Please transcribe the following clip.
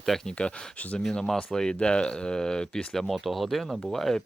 Техніка, що заміна масла йде після мотогодина, буває.